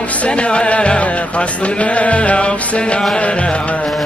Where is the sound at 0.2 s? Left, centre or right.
Left.